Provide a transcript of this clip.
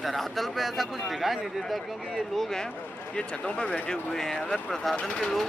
धरातल पे ऐसा कुछ दिखाई नहीं देता, क्योंकि ये लोग हैं, ये छतों पर बैठे हुए हैं। अगर प्रशासन के लोग।